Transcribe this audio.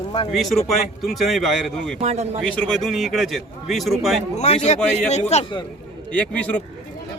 20 रुपये तुमचे नाही बाहेर दोघे. 20 रुपये दोन्ही इकडेच आहेत. 20 रुपये, 20 रुपये, 21 रुपये.